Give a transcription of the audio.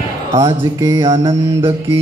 आज के आनंद की।